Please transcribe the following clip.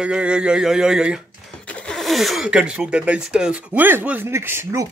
Can you smoke that nice stuff? Where's was Nick Snook?